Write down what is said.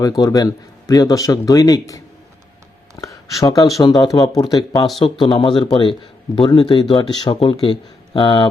করবেন। প্রিয় দর্শক, দৈনিক সকাল সন্ধ্যা অথবা প্রত্যেক 5 ওয়াক্ত নামাজের পরে বর্ণিত এই দোয়াটি সকলকে।